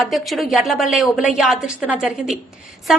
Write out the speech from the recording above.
అధ్యక్షుడు యర్లబల్లె ఓబులయ్య అధ్యక్షతన జరిగింది.